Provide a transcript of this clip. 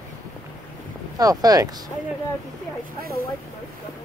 Oh, thanks. I don't know if you see, I kind of like most of them.